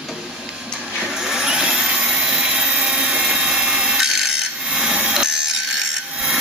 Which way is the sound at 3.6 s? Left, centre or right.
Right.